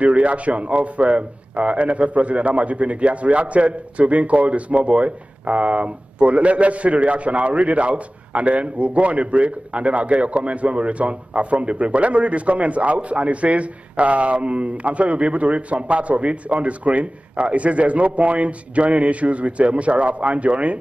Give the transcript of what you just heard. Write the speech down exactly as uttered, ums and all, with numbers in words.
The reaction of um, uh, N F F President Amaju Pinnick. He has reacted to being called a small boy. Um, but let, let's see the reaction. I'll read it out, and then we'll go on a break, and then I'll get your comments when we return uh, from the break. But let me read his comments out, and it says, um, I'm sure you'll be able to read some parts of it on the screen. Uh, it says, there's no point joining issues with uh, Musharraf Anjorin.